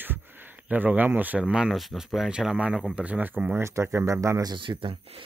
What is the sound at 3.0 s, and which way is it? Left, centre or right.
Speech, right.